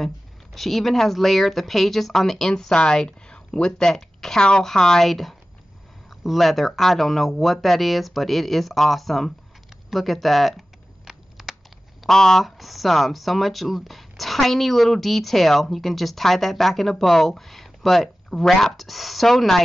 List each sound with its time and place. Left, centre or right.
0.6 s speech: centre
2.7 s a woman's voice: left
3.3 s a sound: left
4.4 s a woman's voice: left
5.0 s speech: centre
11.1 s a sound: centre
12.1 s speech: centre
12.4 s speech: centre